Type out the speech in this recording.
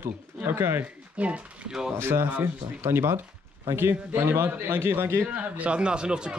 Okay. Yeah. That's there for you. Dhanyabad. Thank you. Dhanyabad. Thank you. Thank you. So I think that's enough to